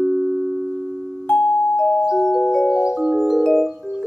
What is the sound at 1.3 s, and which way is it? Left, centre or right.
Music, left.